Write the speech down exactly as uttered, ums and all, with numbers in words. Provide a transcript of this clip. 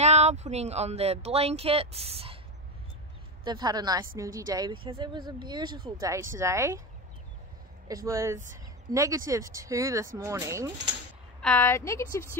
Now putting on their blankets. They've had a nice nudie day because it was a beautiful day today. It was negative two this morning. Uh, negative two.